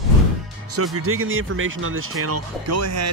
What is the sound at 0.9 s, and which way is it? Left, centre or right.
Speech, right.